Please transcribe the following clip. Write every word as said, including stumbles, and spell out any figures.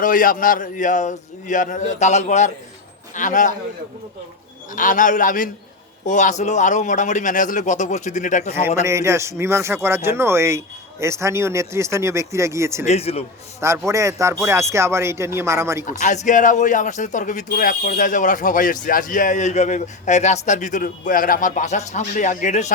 ওই আপনার ইয়া ইয়ার দালাল পাড়ার আনা আনারুল আমিন ও আসলে আরো মোটামুটি ম্যানেজ আসলে গত পরশু দিন এটা একটা সমাধান হ্যাঁ, মানে এটা মীমাংসা করার জন্য এই স্থানীয় নেতৃস্থানীয় ব্যক্তিরা গিয়েছিলেন। গিয়েছিল। তারপরে তারপরে আজকে আবার এইটা নিয়ে মারামারি করছে। আজকে এরা ওই আমার সাথে তর্ক বিতর্ক এক পর্যায়ে যে ওরা সবাই এসেছে, আসিয়া এইভাবে এই রাস্তার ভিতরে আমার বাসার সামনে এক গেটের।